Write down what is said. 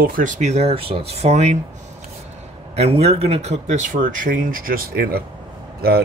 Crispy there, so that's fine. And we're going to cook this for a change just in a